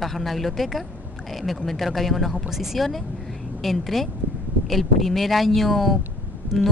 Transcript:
Trabajar en una biblioteca, me comentaron que había unas oposiciones, entré, el primer año no.